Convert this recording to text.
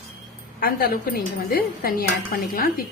அந்த அளவுக்கு நீங்கள் வந்து தண்ணி ஆட் பண்ணிக்கலாம்.